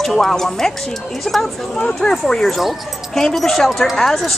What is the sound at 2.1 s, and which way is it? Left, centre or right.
A woman's voice, centre.